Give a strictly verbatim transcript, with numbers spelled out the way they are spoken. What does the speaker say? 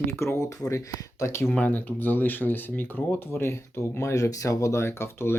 Мікроотвори, так і в мене тут залишилися мікроотвори, то майже вся вода, яка в туалеті.